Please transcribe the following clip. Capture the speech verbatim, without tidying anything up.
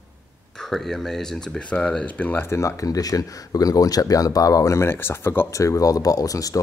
Pretty amazing, to be fair, that it's been left in that condition. We're gonna go and check behind the bar out in a minute because I forgot to with all the bottles and stuff.